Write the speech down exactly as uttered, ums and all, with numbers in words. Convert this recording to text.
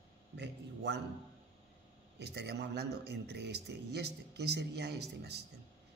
¿Ve? Igual estaríamos hablando entre este y este. ¿Quién sería este, mi asistente?